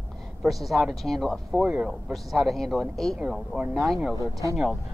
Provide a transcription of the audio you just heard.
versus how to handle a 4-year-old versus how to handle an 8-year-old or a 9-year-old or a 10-year-old.